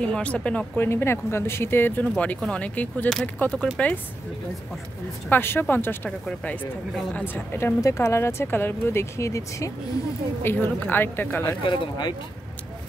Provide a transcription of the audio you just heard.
হোয়াটসঅ্যাপে নক করে নেবেন। এখন কিন্তু শীতের জন্য বডিকন অনেকেই খুঁজে থাকে। কত করে প্রাইস? 550 টাকা করে প্রাইস থাকবে। আচ্ছা, এটার মধ্যে কালার আছে, কালারগুলো দেখিয়ে দিচ্ছি। এই হলো আরেকটা কালার। হাইট।